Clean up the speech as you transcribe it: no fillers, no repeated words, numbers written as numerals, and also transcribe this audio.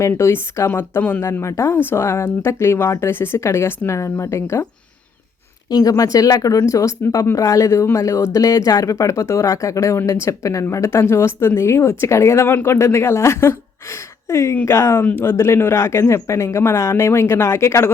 ఇసుక మొత్తం ఉందన్నమాట. సో అదంతా క్లీన్ వాటర్ వేసేసి కడిగేస్తున్నాను అనమాట. ఇంకా మా చెల్లి అక్కడ ఉండి చూస్తుంది, పాపం రాలేదు. మళ్ళీ వద్దులే జారిపి పడిపోతావు రాక అక్కడే ఉండని చెప్పాను అనమాట. తను చూస్తుంది, వచ్చి కడిగేద్దాం అనుకుంటుంది కదా, ఇంకా వద్దులే నువ్వు రాకని చెప్పాను. ఇంకా మా నాన్న ఏమో ఇంకా నాకే.